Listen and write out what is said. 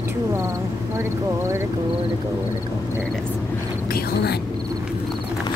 Too long. Where'd it go? Where'd it go? Where'd it go? Where'd it go? There it is. Okay, hold on.